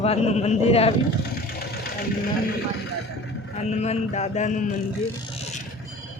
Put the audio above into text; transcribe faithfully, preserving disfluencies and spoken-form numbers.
ભગવાનનું મંદિર આવ્યું, હનુમાન હનુમાન દાદાનું મંદિર.